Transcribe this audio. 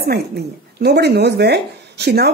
माहीत नाही. Nobody knows where she now.